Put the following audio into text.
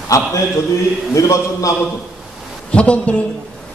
আপনি যদি নির্বাচন না হতো, স্বতন্ত্র।